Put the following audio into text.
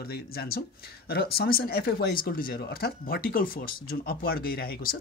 गर्दै जान्छौँ र summation FFY equal to 0 अर्थात् भर्टिकल फोर्स जुन अपवार्ड गइरहेको छ।